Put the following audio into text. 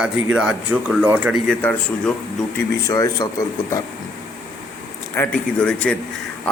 একাধিক রাজযোগ, লটারি জেতার সুযোগ, দুটি বিষয়ে সতর্ক থাকুন। হ্যাঁ, ঠিকই ধরেছেন।